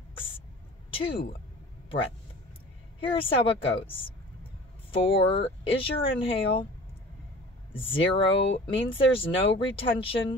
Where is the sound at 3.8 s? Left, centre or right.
Left.